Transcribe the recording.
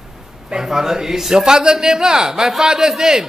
My father is. Your father name lah. My father's name.